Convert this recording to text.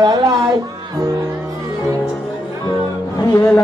A lie. Feel.